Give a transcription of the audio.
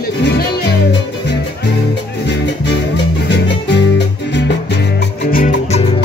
Chúsale.